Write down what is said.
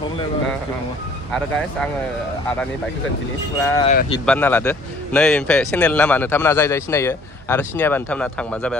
आरो गाइस, आङो आदानि बाइकखौ खोन्थिनि, फुरा हिट बानायना लादो नै। ओमफ्राय चेनेल नामा नोंथांमोना जाय जाय सिनायो आरो सिनायाबा नोंथांमोना थांबानो जाबाय।